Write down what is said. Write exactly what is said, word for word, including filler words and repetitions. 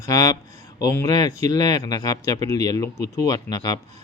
ครับ องค์แรกชิ้นแรกนะครับ จะเป็นเหรียญหลวงปู่ทวดนะครับ